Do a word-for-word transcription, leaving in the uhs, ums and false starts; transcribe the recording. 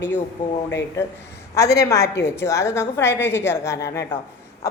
ഉപ്പും കൂടെ ഇട്ട് അതിനെ മാറ്റി വെച്ചു. അത് നമുക്ക് ഫ്രൈഡ് റൈസിൽ ചേർക്കാനാണ് കേട്ടോ.